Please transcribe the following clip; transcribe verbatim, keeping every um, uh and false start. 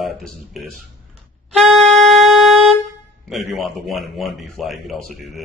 This is bis. Then if you want the one and one B flat, you could also do this.